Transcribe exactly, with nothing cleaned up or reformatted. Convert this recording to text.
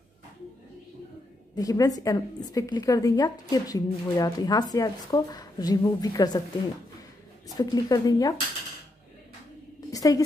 देखिए फ्रेंड्स, इस पर क्लिक कर देंगे आप, ये रिमूव हो जाता है। तो यहाँ से आप इसको रिमूव भी कर सकते हैं। इस पर क्लिक कर देंगे आप, इस तरीके।